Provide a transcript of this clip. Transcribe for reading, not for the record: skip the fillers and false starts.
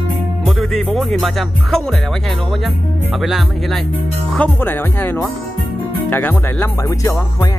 Motivity 41.300, không có đẩy nào bánh hay nó nhá. Ở Việt Nam ấy, hiện nay không có đẩy nào bánh hay nó. Chả cả con đẩy 50-70 triệu á, không.